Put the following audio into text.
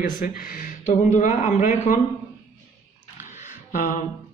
গেছে। তো বন্ধুরা, আমরা এখন